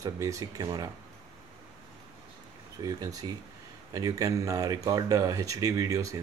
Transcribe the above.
It's a basic camera, so you can see, and you can record HD videos in.